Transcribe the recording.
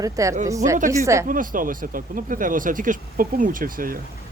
Притертися. і все. Воно так, Так воно сталося так, воно притерлося, тільки ж помучився я.